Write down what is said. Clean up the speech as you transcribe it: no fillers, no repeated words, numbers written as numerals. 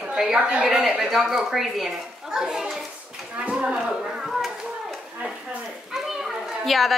Okay, y'all can get in it, but don't go crazy in it. Okay. I know, right? Yeah, that.